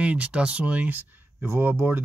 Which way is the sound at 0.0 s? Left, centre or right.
Right.